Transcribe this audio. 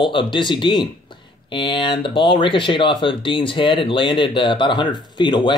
Of Dizzy Dean. And the ball ricocheted off of Dean's head and landed about 100 feet away.